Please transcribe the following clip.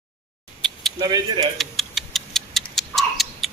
لوے جے رہ۔